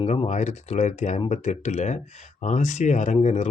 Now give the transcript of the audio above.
1958 ஆசிய அரங்க.